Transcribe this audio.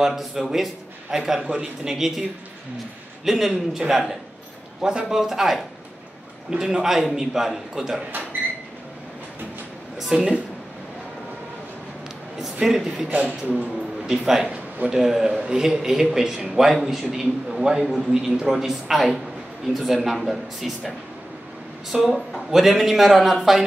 Towards the west, I can call it negative ልንል እንችላለን። What about I? ምንድን ነው I የሚባል ቁጥር ስንል it's very difficult to define. ወደ ይሄ question, why would we introduce I into the number system? So ወደ ምን ይመራናል?